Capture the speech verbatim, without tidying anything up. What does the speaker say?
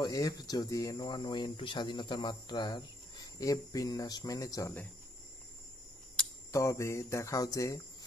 F যদি N one O N two স্বাধীনতার মাত্রার এফ বিন্যাস মেনে চলে, তবে দেখাও যে।